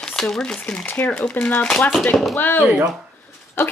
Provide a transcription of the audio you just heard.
So we're just gonna tear open the plastic. Whoa! There you go.